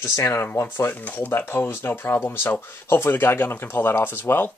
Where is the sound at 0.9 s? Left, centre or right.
Left.